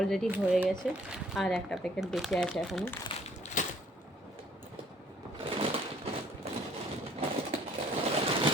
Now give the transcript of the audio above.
Already হয়ে গেছে, আর একটা প্যাকেট বেঁচে আছে এখনও।